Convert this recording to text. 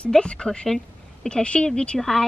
This cushion, because she would be too high.